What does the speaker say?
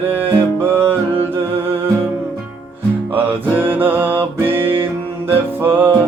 Böldüm adına bin defa.